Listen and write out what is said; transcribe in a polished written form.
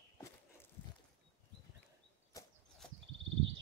(no speech)